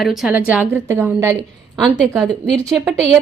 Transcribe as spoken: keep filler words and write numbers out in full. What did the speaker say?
చాలా జాగ్రత్తగా ఉండాలి. అంతేకాదు, వీరు చేపట్టే ఏ